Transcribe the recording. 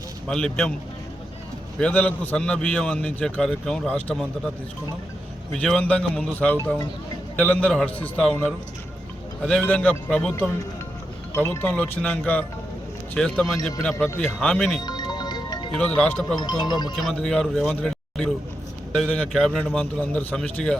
మళ్ళీ బియ్యం పేదలకు సన్న బియ్యం అందించే కార్యక్రమం రాష్ట్రం అంతటా తీసుకున్నాం. విజయవంతంగా ముందు సాగుతూ ఉంది. ప్రజలందరూ హర్షిస్తూ ఉన్నారు. అదేవిధంగా ప్రభుత్వంలో వచ్చినాక చేస్తామని చెప్పిన ప్రతి హామీని ఈరోజు రాష్ట్ర ప్రభుత్వంలో ముఖ్యమంత్రి గారు రేవంత్ రెడ్డి గారు, అదేవిధంగా కేబినెట్ మంత్రులు అందరూ సమిష్టిగా.